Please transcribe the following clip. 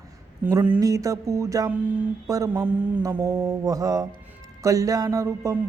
गृह्णीत पूजां परमं नमो वः. कल्याणरूपं.